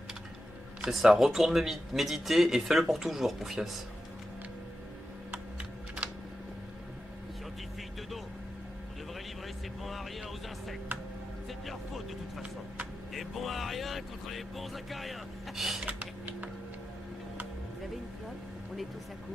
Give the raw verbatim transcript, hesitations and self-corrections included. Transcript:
C'est ça, retourne méditer et fais-le pour toujours, Poufias. Scientifique de dos, on devrait livrer ces bons à rien aux insectes. C'est de leur faute de toute façon. Les bons à rien contre les bons acariens. Vous avez une clope? On est tous à court.